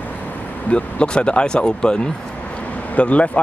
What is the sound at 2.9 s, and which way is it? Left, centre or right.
Speech, left.